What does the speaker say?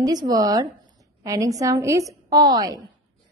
In this word, ending sound is oi.